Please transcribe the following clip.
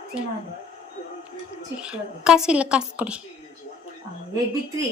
ಚೆನ್ನಾಗಿದೆ, ಚಿಕ್ಕದಾಗಿ. ಕಾಸಿಲ್ಲ, ಕಾಸು ಕೊಡಿ. ಏ ಬಿತ್ರಿ.